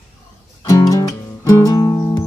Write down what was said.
(no speech)